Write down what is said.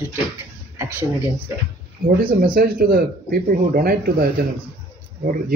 To take action against them. What is the message to the people who donate to the HNLC or